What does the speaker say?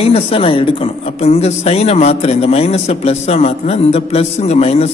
மைனஸை நான் எடுக்கணும். அப்போ இங்கே சைனை மாத்துறேன். இந்த மைனஸை ப்ளஸ்ஸாக மாற்றினா இந்த ப்ளஸ் இங்கே மைனஸ்.